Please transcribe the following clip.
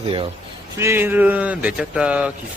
세요. 수질은 네 짝 다.